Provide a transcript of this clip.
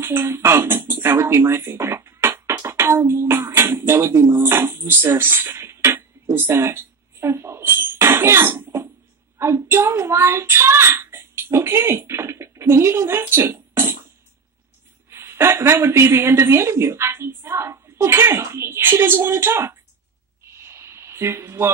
Oh, that would be my favorite. That would be mine. That would be mine. Who's this? Who's that? Purple. No, I don't want to talk. Okay. Then you don't have to. That would be the end of the interview. I think so. Okay. Yeah, okay, yeah. She doesn't want to talk. Well,